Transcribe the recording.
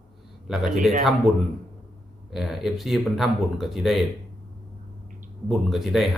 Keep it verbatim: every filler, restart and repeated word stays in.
แล้วก็สิได้ทำบุญเอ่อ FC เพิ่นทำบุญก็สิได้ บุญก็สิได้